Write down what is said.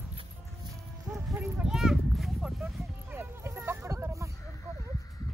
ऐसे पकड़ो करो मशरूम को।